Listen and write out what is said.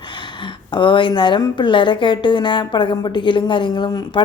അപ്പോൾ വൈകുന്നേരം പിള്ളേരൊക്കെ ആയിട്ട് ഇങ്ങനെ പടക്കം പൊട്ടിക്കലും കാര്യങ്ങളും.